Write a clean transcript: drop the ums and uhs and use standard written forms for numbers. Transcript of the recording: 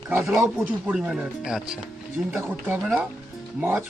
কাতলাও প্রচুর পরিমাণে আছে। আচ্ছা, চিন্তা করতে হবে না, মাছ।